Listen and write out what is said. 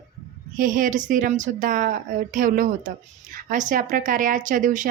हे हेअर सिरमसुद्धा ठेवलं होतं. अशा प्रकारे आजच्या दिवशी.